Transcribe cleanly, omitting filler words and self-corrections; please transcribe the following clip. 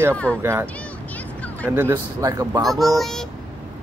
I forgot. And then there's like a bubble.